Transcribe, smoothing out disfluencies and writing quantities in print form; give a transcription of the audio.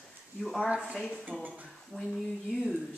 You are faithful when you use.